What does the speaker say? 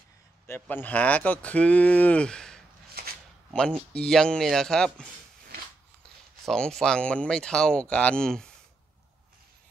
แต่ปัญหาก็คือ มันเอียงนี่นะครับ สองฝั่งมันไม่เท่ากัน